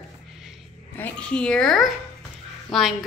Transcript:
Right here, lime